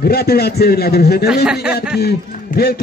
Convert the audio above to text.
Gratulacje dla drużyny Lublinianki. Wielkie